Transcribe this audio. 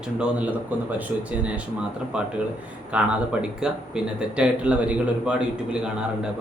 ഉണ്ടോ എന്നുള്ളതൊക്കെ ഒന്ന് പരിശോധിച്ചതിന് ശേഷം മാത്രം പാട്ടുകൾ കാണാതെ പഠിക്കുക. പിന്നെ തെറ്റായിട്ടുള്ള വരികൾ ഒരുപാട് യൂട്യൂബിൽ കാണാറുണ്ട്. അപ്പോൾ